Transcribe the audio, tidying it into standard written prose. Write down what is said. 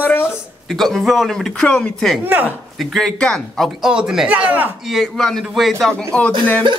What else? They got me rolling with the chromey thing. No. The grey gun, I'll be holding it. La, la, la. He ain't running the way, dog, I'm holding him.